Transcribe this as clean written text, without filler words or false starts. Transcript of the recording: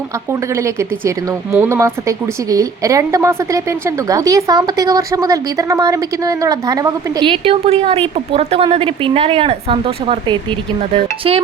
അക്കൗണ്ടുകളിലേക്ക് എത്തിച്ചേരുന്നു. 3 മാസത്തെ കുടിശ്ശികയിൽ 2 മാസത്തിലെ പെൻഷൻ തുക പുതിയ സാമ്പത്തിക വർഷം മുതൽ വിതരണം ആരംഭിക്കുന്നു എന്നുള്ള ധനവകുപ്പിന്റെ ഏറ്റവും പുതിയ അറിയിപ്പ് പുറത്തു വന്നതിന് പിന്നാലെയാണ് സന്തോഷ വാർത്ത എത്തിയിരിക്കുന്നത്. ക്ഷേമ